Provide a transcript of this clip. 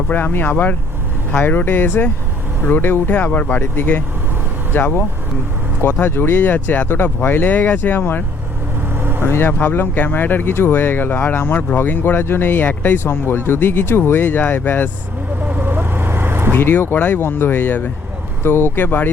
তারপরে আমি আবার হাই রোডে এসে রোডে উঠে আবার বাড়ির দিকে যাব। কথা জড়িয়ে যাচ্ছে, এতটা ভয় লেগে গেছে আমার। আমি যা ভাবলাম ক্যামেরাটার কিছু হয়ে গেল, আর আমার ভ্লগিং করার জন্য এই একটাই সম্বল, যদি কিছু হয়ে যায় ব্যাস ভিডিও করাই বন্ধ হয়ে যাবে। তো ওকে বাড়ি।